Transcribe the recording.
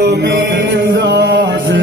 میندازه.